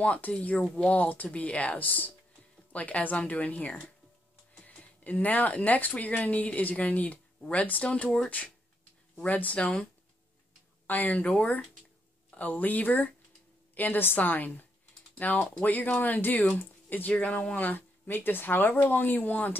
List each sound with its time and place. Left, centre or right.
0.0 s speech: left
9.2 s speech: left
10.9 s speech: left
17.1 s speech: centre
17.6 s speech: left